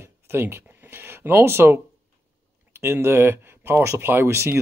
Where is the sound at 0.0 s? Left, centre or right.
Right.